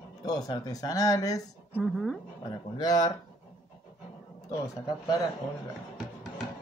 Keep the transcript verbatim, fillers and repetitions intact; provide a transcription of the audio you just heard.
Todos artesanales, Ujú. Para colgar. Todos acá para colgar.